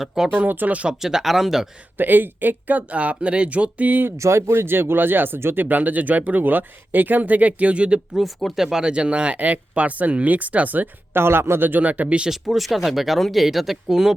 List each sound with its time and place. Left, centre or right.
0.0 s speech: centre
0.3 s speech: right
0.9 s speech: centre
2.0 s speech: right
4.2 s speech: right
5.6 s speech: right
8.5 s speech: centre
8.9 s speech: right
11.1 s speech: right
12.3 s speech: centre